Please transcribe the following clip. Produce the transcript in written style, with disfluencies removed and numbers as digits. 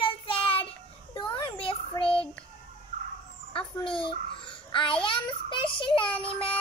Said, "Don't be afraid of me. I am a special animal.